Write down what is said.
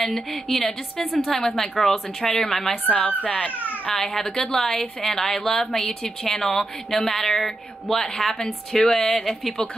you know, just spend some time with my girls and try to remind myself that I have a good life and I love my YouTube channel no matter what happens to it. If people